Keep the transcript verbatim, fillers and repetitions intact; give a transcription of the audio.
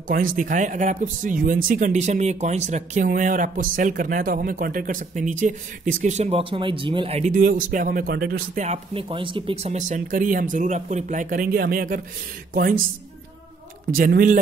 Coins दिखाएं। अगर आपके U N C condition में ये कॉइन्स रखे हुए हैं और आपको सेल करना है तो आप हमें कॉन्टैक्ट कर सकते हैं। नीचे डिस्क्रिप्शन बॉक्स में हमारी जीमेल I D दी हुई है, उस पर आप हमें कॉन्टैक्ट कर सकते हैं। आप अपने कॉइन्स की पिक्स हमें सेंड करिए, हम ज़रूर आपको रिप्लाई करेंगे। हमें अगर कॉइन्स जेन्युइन।